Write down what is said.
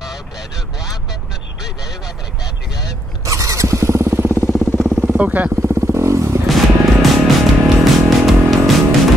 Okay, just blast up the street, man. He's not gonna catch you guys. Okay.